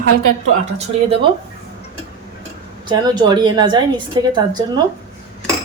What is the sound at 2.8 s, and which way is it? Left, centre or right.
A woman's voice, centre.